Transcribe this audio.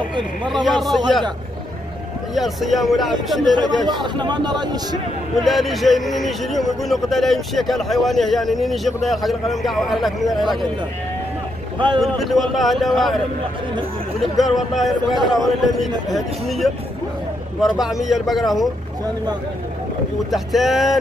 مرة مرة. عيار صيام ولعب مش الليلة. إحنا ما لنا راي شيء. ولا اللي جاي منين يجي اليوم يقول قدا لا يمشي كالحيوانيه، يعني منين يجي قدا يلحق القلم قاع وعلى لك من العراق. والبل والله لا واعر، والبقر والله البقرة هون الا هذه 100 و400 البقرة هون وتحتان.